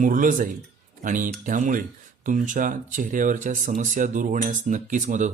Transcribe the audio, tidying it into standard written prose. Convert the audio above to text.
मुरलं जाईल आणि त्यामुळे तुमच्या चेहऱ्यावरच्या समस्या दूर होण्यास नक्कीच मदत.